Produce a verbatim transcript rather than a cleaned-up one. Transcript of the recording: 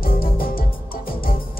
(no speech)